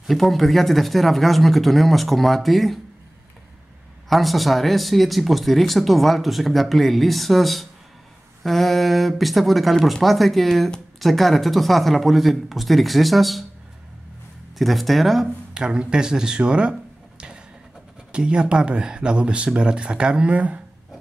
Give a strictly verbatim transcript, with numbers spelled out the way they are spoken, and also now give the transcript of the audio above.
Λοιπόν, παιδιά, τη Δευτέρα βγάζουμε και το νέο μας κομμάτι. Αν σας αρέσει, έτσι υποστηρίξτε το, βάλτε το σε κάποια playlist σας. Ε, πιστεύω είναι καλή προσπάθεια και τσεκάρετε το, θα ήθελα πολύ την υποστήριξή σας. Τη Δευτέρα, κάνουν τέσσερις η ώρα. Και για πάμε να δούμε σήμερα τι θα κάνουμε.